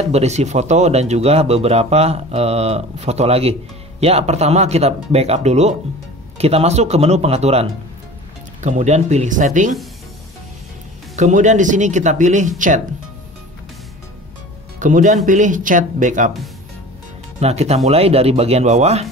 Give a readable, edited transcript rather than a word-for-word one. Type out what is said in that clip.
Berisi foto dan juga beberapa foto lagi. Ya, pertama kita backup dulu. Kita masuk ke menu pengaturan. Kemudian pilih setting. Kemudian di sini kita pilih chat. Kemudian pilih chat backup. Nah, kita mulai dari bagian bawah.